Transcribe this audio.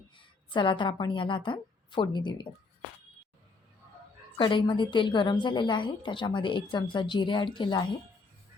चला तर आपण याला आता फोडणी देऊयात. कढईमध्ये तेल गरम झालेलं आहे, त्याच्यामध्ये 1 चमचा जिरे ॲड केला आहे.